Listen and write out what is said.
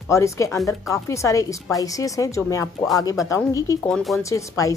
और इसके अंदर काफ़ी सारे स्पाइसेस हैं जो मैं आपको आगे बताऊंगी कि कौन कौन से स्पाइस।